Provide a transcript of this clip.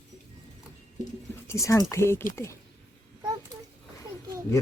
ती सांगते की ते.